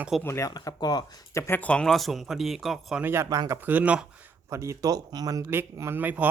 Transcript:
ครบหมดแล้วนะครับ ก็จะแพ็คของรอส่งพอดีก็ขออนุญาตวางกับพื้นเนาะพอดีโต๊ะผมมันเล็กมันไม่พอ